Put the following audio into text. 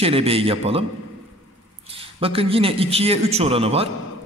Kelebeği yapalım. Bakın yine 2'ye 3 oranı var.